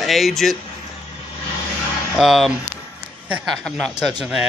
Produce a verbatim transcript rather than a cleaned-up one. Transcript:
Age it. Um, I'm not touching that.